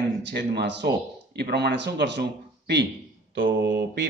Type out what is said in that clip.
છેદમાં 100. એ પ્રમાણે શું કરશું? પી, તો પી.